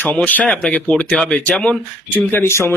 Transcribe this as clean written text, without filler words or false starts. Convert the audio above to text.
সমস্যায় আপনাকে পড়তে হবে, যেমন চুলকানির সমস্যা।